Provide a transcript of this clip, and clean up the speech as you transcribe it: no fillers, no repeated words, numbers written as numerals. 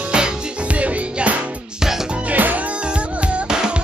Get too serious. It's just a dream.